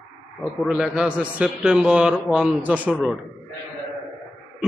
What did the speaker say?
উপরে লেখা আছে September 1 Jessore road.